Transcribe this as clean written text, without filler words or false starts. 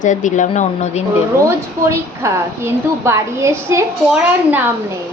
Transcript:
দিলাম না, অন্যদিন দেবো। রোজ পরীক্ষা, কিন্তু বাড়ি এসে পড়ার নাম নেই।